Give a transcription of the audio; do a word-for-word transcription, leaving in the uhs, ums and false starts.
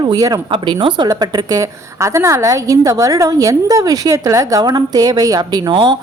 உயரும் அப்படின்னும் சொல்லப்பட்டிருக்கு. அதனால இந்த வருடம் எந்த விஷயத்துல கவனம் தேவை அப்படின்னும்.